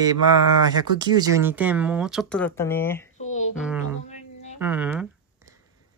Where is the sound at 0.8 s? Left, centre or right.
Centre.